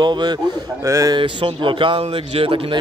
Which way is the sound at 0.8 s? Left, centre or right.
Right.